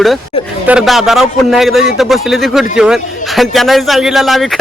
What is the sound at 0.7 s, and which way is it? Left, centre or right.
A man's voice, centre.